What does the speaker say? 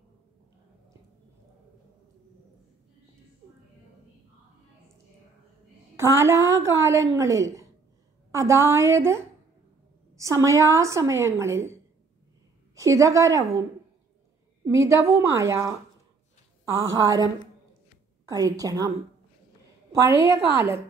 കാലാകാലങ്ങളിൽ, അതായത് സമയാസമയങ്ങളിൽ ഹിതകരവും മിതവുമായ ആഹാരം കഴിക്കണം. പഴയ കാലത്ത്.